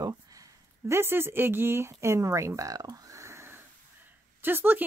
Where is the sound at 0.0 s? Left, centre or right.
Right.